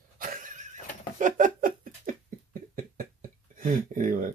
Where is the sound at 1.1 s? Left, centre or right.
Right.